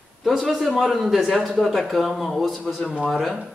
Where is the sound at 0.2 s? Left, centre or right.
Centre.